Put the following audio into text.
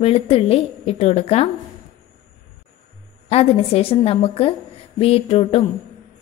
വെളുത്തുള്ളി ഇട്ട് കൊടുക്കാം. അതിനുശേഷം നമുക്ക് ബീട്രൂട്ടും